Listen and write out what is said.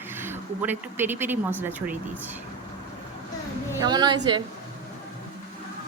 উপরে একটু peri peri মশলা ছড়িয়ে দিয়েছি। কেমন হয়েছে?